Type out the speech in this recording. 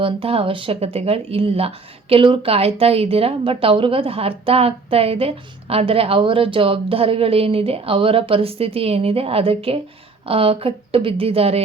ಅವಶ್ಯಕತೆಗಳು ಇಲ್ಲ. ಕೆಲವ್ರು ಕಾಯ್ತಾ ಇದ್ದೀರಾ, ಬಟ್ ಅವ್ರಿಗದು ಅರ್ಥ ಆಗ್ತಾ ಇದೆ. ಆದರೆ ಅವರ ಜವಾಬ್ದಾರಿಗಳೇನಿದೆ, ಅವರ ಪರಿಸ್ಥಿತಿ ಏನಿದೆ, ಅದಕ್ಕೆ ಕಟ್ಟು ಬಿದ್ದಿದ್ದಾರೆ.